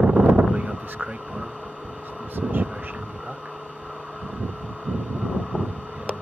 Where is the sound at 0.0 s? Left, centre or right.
Right.